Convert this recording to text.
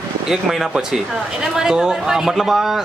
એક મહિના પછી? હા, એટલે મને તો ખબર પડી. મતલબ આ.